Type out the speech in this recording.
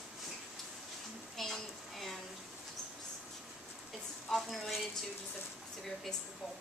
Pain, and it's often related to just a severe case of the cold.